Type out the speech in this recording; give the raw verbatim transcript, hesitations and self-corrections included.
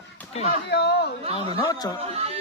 ကဲအောင်တယ်နော်ကျွန်တော်။